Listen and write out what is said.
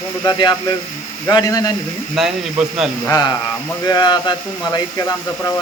ते आपलं गाडी नाही आणली तुम्ही? नाही नाही, मी बसनं आलेलो. हा, मग आता तुम्हाला इतक्या लांबचा प्रवास.